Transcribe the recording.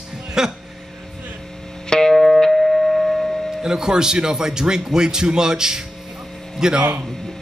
And of course, you know, if I drink way too much, you know.